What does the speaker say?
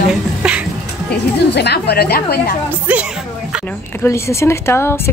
Te hiciste un semáforo, ¿te das cuenta? Sí. Bueno, actualización de estado, se